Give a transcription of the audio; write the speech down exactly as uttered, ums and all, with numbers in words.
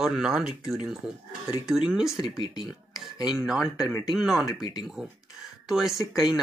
और non recurring हो, recurring means repeating, यानी non terminating non repeating हो। तो ऐसे कई।